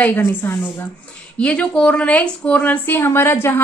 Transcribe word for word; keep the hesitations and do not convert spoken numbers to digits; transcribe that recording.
का निशान होगा। ये जो कॉर्नर है, इस कॉर्नर से हमारा जहां।